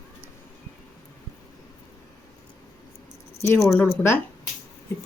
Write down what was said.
ഈ ഹോളിന്റെ ഉള്ളിൽ കൂടെ.